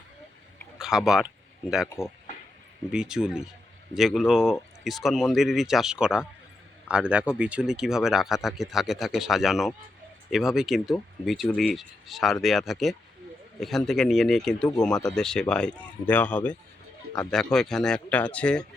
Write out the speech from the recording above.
খাবার। দেখো বিচুলি, যেগুলো ইস্কন মন্দিরেরই চাষ করা। আর দেখো বিচুলি কিভাবে রাখা থাকে, থাকে থাকে সাজানো। এভাবে কিন্তু বিচুলি সার দেয়া থাকে। এখান থেকে নিয়ে নিয়ে কিন্তু গোমাতাদের সেবায় দেওয়া হবে। আর দেখো এখানে একটা আছে।